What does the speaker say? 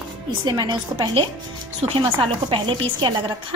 इसलिए मैंने उसको पहले सूखे मसालों को पहले पीस के अलग रखा।